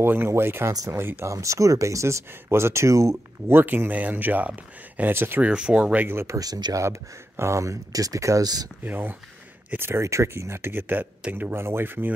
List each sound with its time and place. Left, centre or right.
0.0 s speech: right
1.3 s speech: right
5.4 s speech: centre
6.2 s speech: right
6.8 s speech: right
8.8 s speech: right
10.0 s speech: right